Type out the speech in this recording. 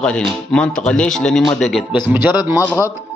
هنا، ما انتقل. ليش؟ لاني ما دقت. بس مجرد ما اضغط.